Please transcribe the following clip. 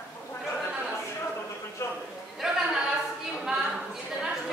Droga na Laski ma 11.